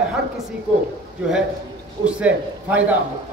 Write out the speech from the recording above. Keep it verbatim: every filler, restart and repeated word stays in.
हर किसी को जो है उससे फ़ायदा होता।